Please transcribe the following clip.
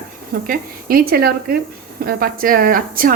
Okay, ഇനി ചിലർക്ക് അച്ചാർ.